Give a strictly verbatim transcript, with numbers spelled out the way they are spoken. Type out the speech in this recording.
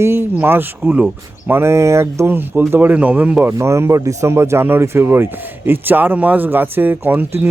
মাসগুলো মানে একদম বলতে পারি November November December, জানুয়ারি, ফেব্রুয়ারি, এই চার মাস গাছে কন্টিনিউ।